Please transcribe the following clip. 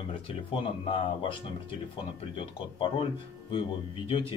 Номер телефона, на ваш номер телефона придет код-пароль, вы его введете.